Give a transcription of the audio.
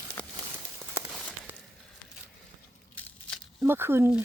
เมื่อคืน